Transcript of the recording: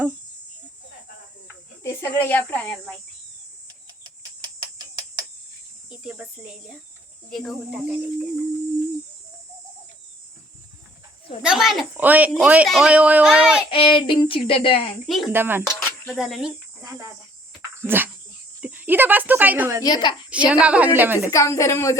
ते सगळं या प्राण्याला माहिती. इथे बसलेल्या जे गहू टाकायला त्याला. दमान. ओय ओय ओय ओय ओय ओय. ए डिंग चिक डडंग. दमान. झालं, निघ, झालं आता. जा, इथं बस तू काय. एका शेंगा भाजल्या म्हणजे. काम झालं. मोजा.